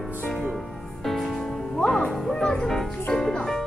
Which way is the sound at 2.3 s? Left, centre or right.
Centre.